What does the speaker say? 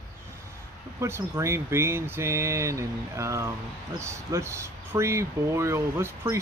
We'll put some green beans in, and let's pre-boil, let's pre.